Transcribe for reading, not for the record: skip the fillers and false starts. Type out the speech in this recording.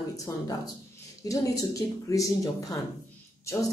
It turned out. You don't need to keep greasing your pan. Just